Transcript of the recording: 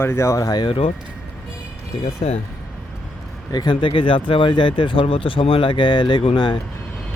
যাওয়ার highway road, ঠিক আছে। এখান থেকে যাত্রাবাড়ি যাইতে সর্বোচ্চ সময় লাগে লেগুনায়।